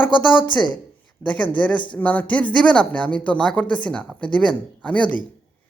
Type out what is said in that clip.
কথা হচ্ছে, দেখেন যে মানে টিপস দিবেন আপনি, আমি তো না করতেছি না, আপনি দিবেন, আমিও দিই।